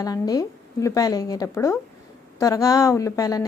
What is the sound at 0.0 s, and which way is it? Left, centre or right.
A woman's voice, centre.